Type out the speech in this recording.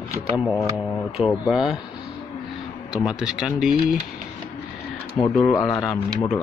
Kita mau coba otomatiskan di modul alarm. Ini modul.